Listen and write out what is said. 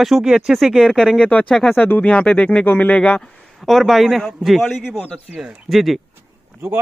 पशु की अच्छे से केयर करेंगे तो अच्छा खासा दूध यहाँ पे देखने को मिलेगा। और भाई ने जी जुगाड़ी की बहुत अच्छी है। जी जी।